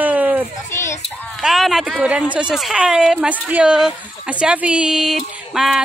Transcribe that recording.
Sosis. Kau nanti goreng sosis. Hai Mas Tio, Mas Javin, Mas.